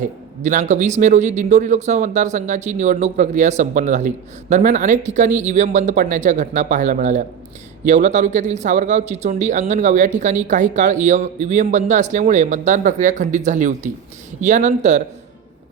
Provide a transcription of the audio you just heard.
दिनांक 20 मे रोजी दिंडोरी लोकसभा मतदारसंघाची निवडणूक प्रक्रिया संपन्न झाली. दरम्यान अनेक ठिकाणी EVM बंद पडण्याच्या घटना पाहायला मिळाल्या. येवला तालुक्यातील सावरगाव, चिचोंडी, अंगणगाव या ठिकाणी काही काळ EVM बंद असल्यामुळे मतदान प्रक्रिया खंडित झाली होती. यानंतर.